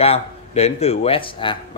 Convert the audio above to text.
Cao đến từ USA.